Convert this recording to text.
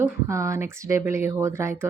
Next day ಬೆಳಿಗ್ಗೆ ಹೋದ್ರಾಯಿತು.